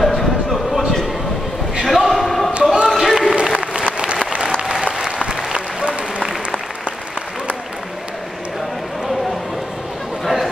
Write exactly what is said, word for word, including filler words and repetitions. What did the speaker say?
じゅうはちのコーチ、久野智之。